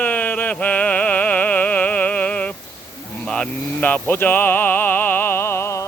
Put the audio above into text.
만나보자.